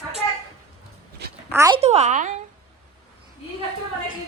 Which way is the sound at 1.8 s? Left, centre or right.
Right.